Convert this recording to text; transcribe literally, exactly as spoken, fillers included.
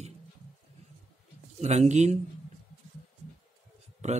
रंगीन।